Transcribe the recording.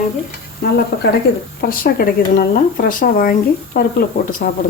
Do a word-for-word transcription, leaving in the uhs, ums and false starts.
வாங்கி நல்லா இப்போ கிடைக்கிது, ஃப்ரெஷ்ஷாக கிடைக்கிது. நல்லா ஃப்ரெஷ்ஷாக வாங்கி பருப்பில் போட்டு சாப்பிடுங்க.